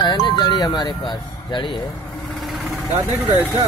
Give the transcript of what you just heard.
है ना जड़ी हमारे पास, जड़ी है। दांत नहीं टूटा इसका?